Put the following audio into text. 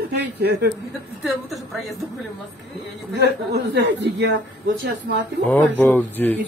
Знаете, Мы тоже проездом были в Москве, я не понимаю. Вот знаете, я вот сейчас смотрю, Обалдеть.